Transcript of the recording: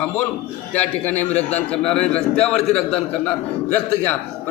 थांबून त्या ठिकाणी आम्ही रक्तदान करणार आणि रस्त्यावरती रक्तदान करणार. रक्त घ्या.